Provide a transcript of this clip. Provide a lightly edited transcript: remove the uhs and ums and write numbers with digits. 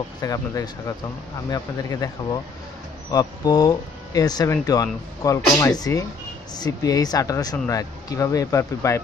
পক্ষ থেকে আপনাদেরকে স্বাগতম। আমি আপনাদেরকে দেখাবো Oppo A71 Qualcomm IC CPH 1801 কীভাবে FRP.